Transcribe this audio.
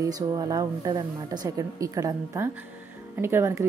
So అలా ఉంటుంది అనమాట సెకండ్ ఇక్కడంతా. అండ్ ఇక్కడ మనకి.